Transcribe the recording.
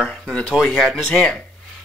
than the toy he had in his hand.